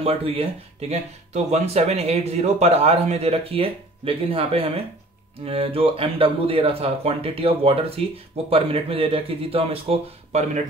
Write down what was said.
Convert हुई है, ठीक है। तो 1780 पर आवर हमें दे रखी है, लेकिन यहाँ पे हमें जो MW दे रहा था, quantity of water थी, वो पर मिनट में दे रखी थी, तो हम इसको पर मिनट।